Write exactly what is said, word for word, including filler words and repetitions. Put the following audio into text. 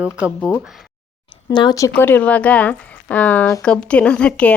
ಕಬ್ಬು. ನಾವು ಚಿಕ್ಕವರಿರುವಾಗ ಕಬ್ಬು ತಿನ್ನೋದಕ್ಕೆ.